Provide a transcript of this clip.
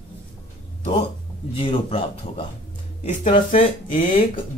तो 0 प्राप्त होगा। इस तरह से 1,